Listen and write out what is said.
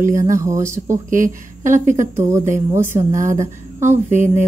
Poliana Rocha, porque ela fica toda emocionada ao ver, né,